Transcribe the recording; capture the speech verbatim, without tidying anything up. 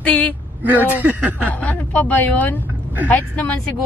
Tea. Milk Oh, ah, ano pa ba yun? Kahit naman siguro.